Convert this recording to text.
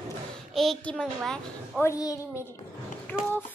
एक ही मंगवाए। और ये रही मेरी ट्रॉफी।